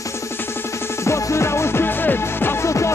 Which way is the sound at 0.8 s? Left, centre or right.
Left.